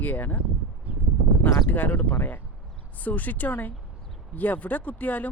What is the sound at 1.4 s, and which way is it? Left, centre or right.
Speech, left.